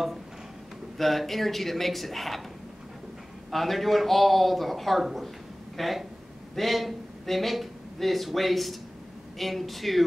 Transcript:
the energy that makes it happen. They're doing all the hard work, okay? Then they make this waste into